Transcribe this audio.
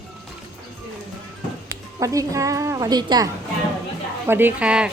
สวัสดีค่ะสวัสดีจ้ะ สวัสดีค่ะ